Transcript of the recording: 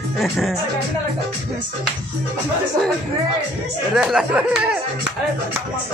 रे।